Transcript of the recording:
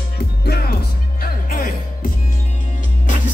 Bounce. Hey. I just